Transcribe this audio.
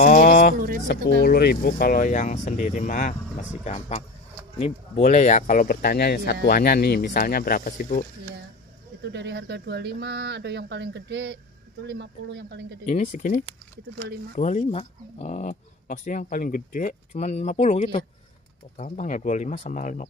Oh, 10.000 kalau yang sendiri mah masih gampang. Ini boleh ya kalau bertanya yang satuannya nih, misalnya berapa sih, Bu? Iya, itu dari harga 25, ada yang paling gede itu 50 yang paling gede. Ini segini? Itu 25. 25. Oh, maksudnya yang paling gede cuman 50 gitu. Iya. Oh, gampang ya, 25 sama 50.